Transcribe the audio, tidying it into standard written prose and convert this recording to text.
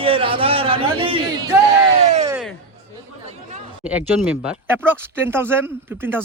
একজন member. Approx 10,000, 15,000।